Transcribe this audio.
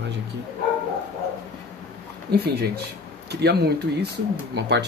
Aqui. Enfim, gente, queria muito isso, uma parte.